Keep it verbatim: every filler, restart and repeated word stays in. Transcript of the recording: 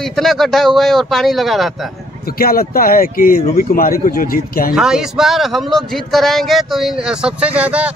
इतना गड्ढा हुआ है और पानी लगा रहता है। तो क्या लगता है कि रूबी कुमारी को जो जीत के आएंगे? हाँ, इस बार हम लोग जीत कर आएंगे तो इन सबसे ज्यादा।